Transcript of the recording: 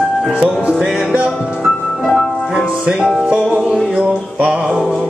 So stand up and sing for your father.